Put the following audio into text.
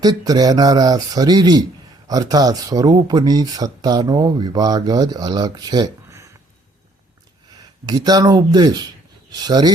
સ્થિત રહેનારા શરીરી અર્થાત સ્વરૂપની સત્તાનો વિભાગ જ અલગ છે. ગીતાનો ઉપદેશ શરીર.